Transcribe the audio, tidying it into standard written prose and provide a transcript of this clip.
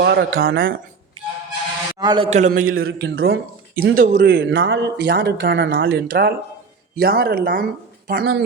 முபாரக்கான வியாழக்கிழமையில் இருக்கின்றோம். இந்த ஒரு நாள் யாருக்கான நாள் என்றால், யாரெல்லாம் பணம்